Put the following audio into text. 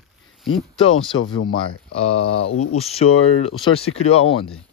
Então, seu Vilmar, o senhor se criou aonde?